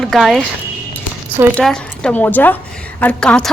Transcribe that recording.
গায়ের সোয়েটার, একটা মোজা আর কাঁথা।